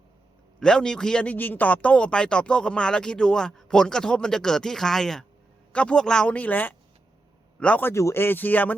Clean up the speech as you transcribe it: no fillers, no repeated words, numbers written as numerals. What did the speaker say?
แล้วนิวเคลียร์นี่ยิงตอบโต้กันไปตอบโต้กันมาแล้วคิดดูว่าผลกระทบมันจะเกิดที่ใครอ่ะ ก็พวกเรานี่แหละ เราก็อยู่เอเชียเหมือน